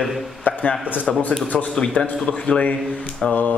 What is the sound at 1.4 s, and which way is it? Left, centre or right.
Speech, left.